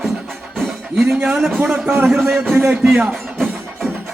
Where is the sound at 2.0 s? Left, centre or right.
Centre.